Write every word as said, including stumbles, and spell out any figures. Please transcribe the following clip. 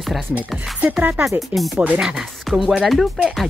Nuestras metas. Se trata de Empoderadas con Guadalupe.